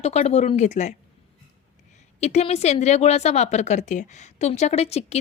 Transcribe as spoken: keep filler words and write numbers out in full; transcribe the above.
काठोकाठ भरून घेतलाय. इथे मी सेंद्रिय गुळाचा वापर करते. तुमच्याकडे चिक्की.